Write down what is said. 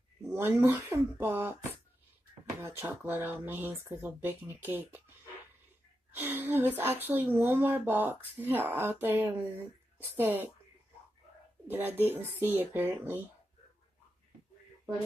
One more box. I got chocolate on my hands because I'm baking a cake. There was actually one more box out there in the stack that I didn't see apparently. But